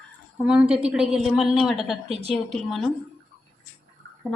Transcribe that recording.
म्हणून ते तिकडे गेले. मला नाही वाटत आता ते जेवतील म्हणून. पण.